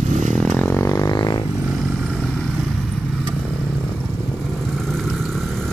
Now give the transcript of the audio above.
(no speech)